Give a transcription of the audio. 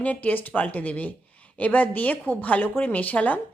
Test পাল্টে দেবে। এবার দিয়ে খুব ভালো করে মেশালাম।